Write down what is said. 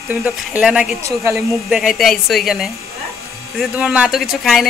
তুমি তো খাইলা না কিচ্ছু, খালি মুখ দেখাইতে আইছো এখানে। যে তোমার মা তো কিছু খায় না।